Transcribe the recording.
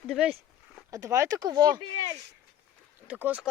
Дивись, а давай таково. Тако.